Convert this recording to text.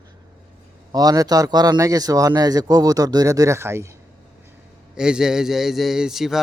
ওখানে তো আর করার নাই কিছু, ওখানে এই যে কবুতর ধরে ধরে খাই। এই যে এই যে এই যে এই চিপা।